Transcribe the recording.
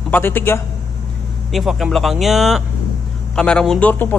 4 titik ya. Ini fog lamp belakangnya, kamera mundur tuh.